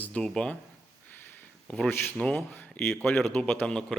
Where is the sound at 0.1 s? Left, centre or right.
Centre.